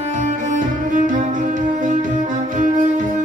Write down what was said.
(no speech)